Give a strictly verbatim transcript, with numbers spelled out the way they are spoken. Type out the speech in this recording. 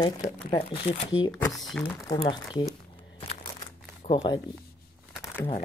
Bah, j'ai pris aussi pour marquer Coralie. Voilà.